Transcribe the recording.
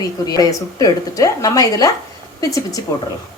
சுட்டு எடுத்துட்டு நம்ம இதில் பிச்சு பிச்சு போட்டுடலாம்.